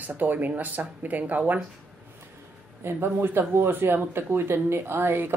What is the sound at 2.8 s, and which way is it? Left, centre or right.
Speech, right.